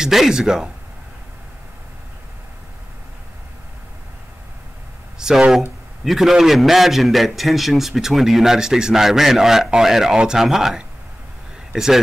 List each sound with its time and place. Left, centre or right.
0.0 s speech: centre
5.2 s a sound: centre
6.0 s a man's voice: centre